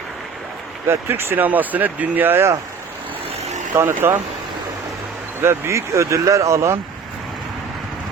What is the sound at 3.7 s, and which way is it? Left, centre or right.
Speech, right.